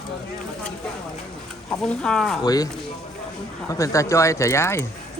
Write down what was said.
ขอบคุณค่ะ อุ้ย มันเป็นตาจ้อยแต่ยาย